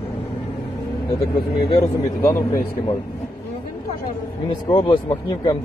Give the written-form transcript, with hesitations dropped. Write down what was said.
Я так розумію, ви розумієте, да, на українській мові? Ну, він каже, Вінницька область, Махнівка.